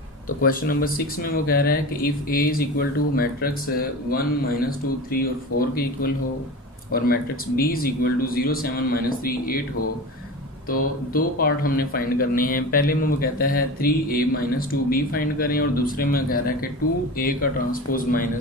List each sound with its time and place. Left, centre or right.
0.4 s speech: left
5.5 s speech: left
6.9 s speech: left
10.7 s speech: left